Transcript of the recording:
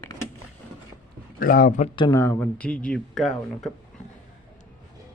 ลาวพัฒนาวันที่29นะครับ